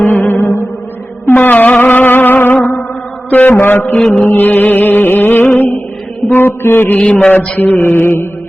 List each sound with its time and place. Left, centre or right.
0.0 s music: left
1.3 s a sound: left
3.2 s mantra: left
3.6 s music: left
3.9 s mantra: centre
4.3 s music: left
6.9 s mantra: centre
7.6 s music: left